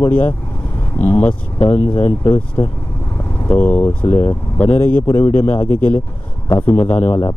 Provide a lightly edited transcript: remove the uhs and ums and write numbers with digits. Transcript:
बढ़िया है, मस्त turns and twist है, तो इसलिए बने रहिए पूरे वीडियो में आगे के लिए, काफ़ी मज़ा आने वाला है।